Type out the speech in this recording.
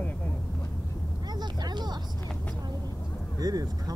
I lost. It is coming.